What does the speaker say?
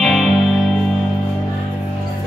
(no speech)